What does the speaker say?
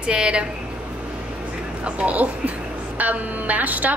Did a bowl, a mashed up